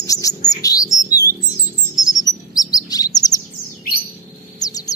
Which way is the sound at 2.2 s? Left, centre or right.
Centre.